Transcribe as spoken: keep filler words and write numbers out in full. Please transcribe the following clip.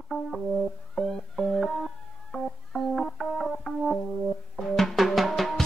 (no speech)